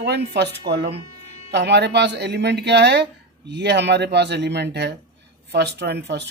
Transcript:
Row and first column. तो हमारे पास element क्या है, ये हमारे पास एलिमेंट है first row and first.